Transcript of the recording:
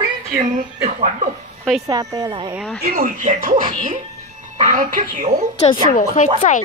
会下贝来啊！因为现此时，这次我会再。